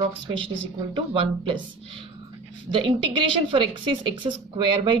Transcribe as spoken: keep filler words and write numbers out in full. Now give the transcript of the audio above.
Approximation is equal to one plus. The integration for x is x square by